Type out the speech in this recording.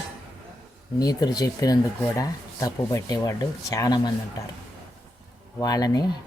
నీతులు చెప్పినందుకు కూడా తప్పు పట్టేవాళ్ళు చాలామంది ఉంటారు. వాళ్ళని.